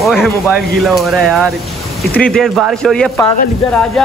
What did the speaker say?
ओए मोबाइल गीला हो रहा है यार, इतनी तेज बारिश हो रही है पागल, इधर आ जा।